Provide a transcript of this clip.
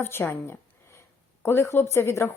Навчання. Коли хлопця відрахували.